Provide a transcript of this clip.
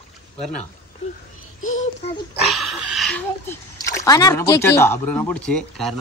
വരണോ? അബ്രൂനെ പിടിച്ച് കാരണം.